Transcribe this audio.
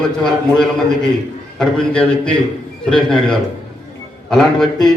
వచ్చే వాళ్ళకి 3000 మందికి కడుపుంచే వ్యక్తి సురేష్ నాయుడు గారు. అలాంటి వ్యక్తి.